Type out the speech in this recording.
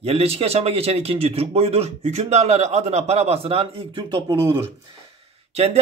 Yerleşik yaşama geçen ikinci Türk boyudur. Hükümdarları adına para bastıran ilk Türk topluluğudur. Kendi